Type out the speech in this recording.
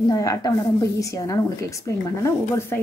இந்த அட்டவணை ரொம்ப ஈஸி, அதனால் உங்களுக்கு எக்ஸ்பிளைன் பண்ணலை. ஒவ்வொரு சைடு.